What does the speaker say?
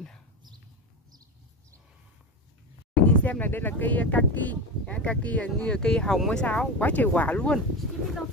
Nhìn xem này, đây là cây kaki. Kaki là như là cây hồng hay sao, quá trời quả luôn.